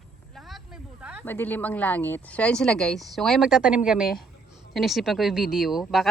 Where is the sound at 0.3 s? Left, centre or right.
Centre.